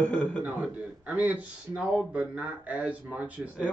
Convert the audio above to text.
No, it didn't. I mean, it snowed, but not as much as they